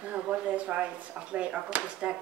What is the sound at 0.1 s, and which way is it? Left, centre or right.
A man's voice, right.